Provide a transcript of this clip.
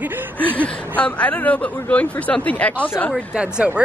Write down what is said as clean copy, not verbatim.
I don't know, but we're going for something extra. Also, we're dead sober.